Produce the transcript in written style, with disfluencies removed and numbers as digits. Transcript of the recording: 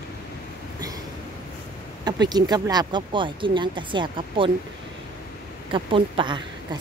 เอาไปกินกับลาบกับก้อย กินหยังกะแซ่บ กับป่น กับป่นปลากะ